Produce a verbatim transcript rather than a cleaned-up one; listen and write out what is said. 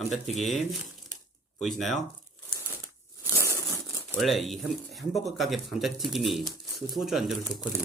감자튀김 보이시나요? 원래 이 햄, 햄버거 가게 감자튀김이 소주 안주로 좋거든요.